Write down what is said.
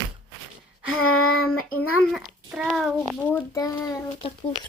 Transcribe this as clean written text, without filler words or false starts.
І нам треба буде таку.